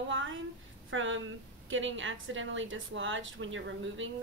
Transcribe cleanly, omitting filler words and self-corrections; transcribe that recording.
Line from getting accidentally dislodged when you're removing.